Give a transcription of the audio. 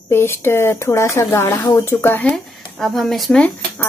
Paste थोड़ा सा गाढ़ा हो चुका है। अब हम इसमें